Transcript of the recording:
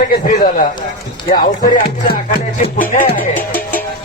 केसरी झाला. या अवसरी आमच्या आखाड्याची पुण्य आहे.